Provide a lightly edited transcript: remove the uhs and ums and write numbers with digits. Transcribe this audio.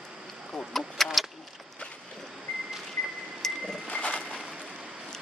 កូនមុខស្អាត។